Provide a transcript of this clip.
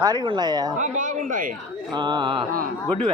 భారీగా ఉన్నాయా? బాగుండాయి. గుడ్డు.